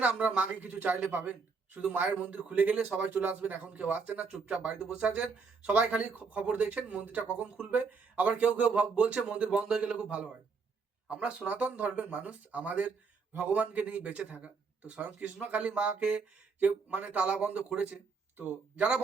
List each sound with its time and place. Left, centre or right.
0.0 s speech: right